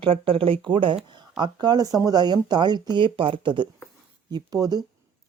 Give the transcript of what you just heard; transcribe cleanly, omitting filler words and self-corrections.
கான்ட்ராக்டர்களை கூட அக்கால சமுதாயம் தாழ்த்தியே பார்த்தது. இப்போது?